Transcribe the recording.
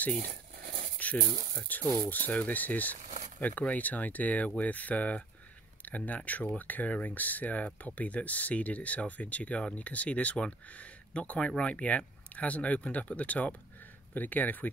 Seed true at all. So this is a great idea with a natural occurring poppy that's seeded itself into your garden. You can see this one not quite ripe yet, hasn't opened up at the top, but again, if we